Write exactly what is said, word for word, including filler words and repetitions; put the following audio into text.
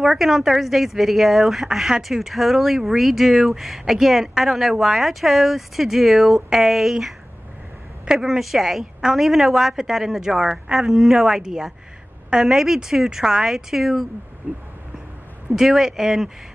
Working on Thursday's video, I had to totally redo. Again, I don't know why I chose to do a paper mache. I don't even know why I put that in the jar. I have no idea. Uh, maybe to try to do it and